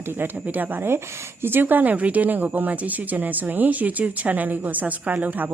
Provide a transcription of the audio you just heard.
ဒီလည်းထည့်ပေးတတ်ပါတယ်။ YouTube ကနေ reading ကိုပုံမှန်ကြည့်ရှုခြင်းနဲ့ဆိုရင် YouTube channel လေးကို subscribe လုပ်ထားဖို့။